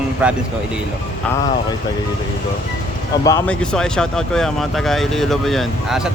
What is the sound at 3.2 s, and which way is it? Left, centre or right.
Speech, centre.